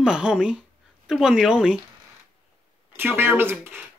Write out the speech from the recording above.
My homie, the one, the only. Two Beermans.